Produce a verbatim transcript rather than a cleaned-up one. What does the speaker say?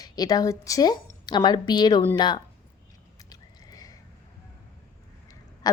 এটা হচ্ছে আমার বিয়ের ওড়না।